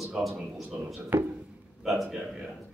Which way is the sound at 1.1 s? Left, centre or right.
Right.